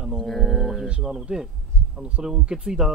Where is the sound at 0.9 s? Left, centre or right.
Centre.